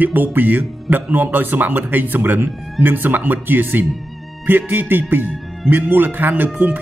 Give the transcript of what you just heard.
គបូព៌ាដឹកនាំដោយសមមិត្តហេងសំរិននិងសមមិត្តជាស៊ីម។ ភាគីទី2មានមូលដ្ឋាននៅភូមិ